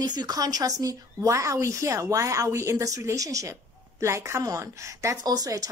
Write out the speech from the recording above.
If you can't trust me, why are we here? Why are we in this relationship? Like, come on. That's also a